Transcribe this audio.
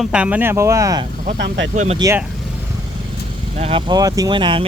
ส้มตำมาเนี่ยเพราะว่าเขาตำใส่ถ้วยเมื่อกี้ นะครับ เพราะว่าทิ้งไว้นาน